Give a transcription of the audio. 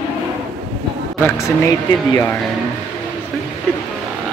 Vaccinated yarn.